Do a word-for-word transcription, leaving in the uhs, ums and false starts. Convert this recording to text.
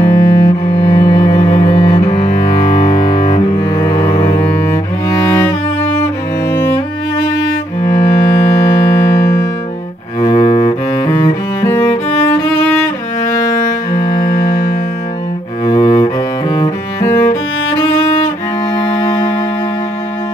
(no speech)